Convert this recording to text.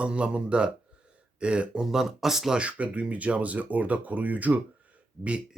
Anlamında ondan asla şüphe duymayacağımız ve orada koruyucu bir